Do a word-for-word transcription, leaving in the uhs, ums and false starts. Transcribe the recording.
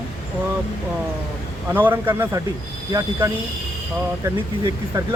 अ, अ, अनावरण करण्यासाठी या ठिकाणी अ, त्यांनी तीस एकतीस तारखेला.